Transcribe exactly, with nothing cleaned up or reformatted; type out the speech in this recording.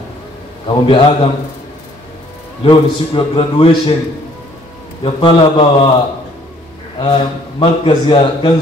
Akamwambia Adam, leo ni siku ya graduation ya talaba wa uh, markazi ya.